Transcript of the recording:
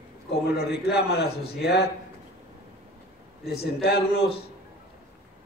Como lo reclama la sociedad, de sentarnos.